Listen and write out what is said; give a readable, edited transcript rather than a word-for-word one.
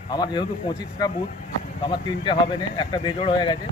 আমার যেহেতু 25টা বুথ, আমার তিনটে হবে না, একটা বেজোড় হয়ে গেছে।